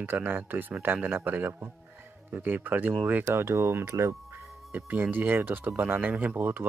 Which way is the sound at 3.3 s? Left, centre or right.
Right.